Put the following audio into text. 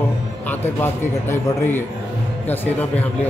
आतंकवाद की घटनाएं बढ़ रही है या सेना पे हमले।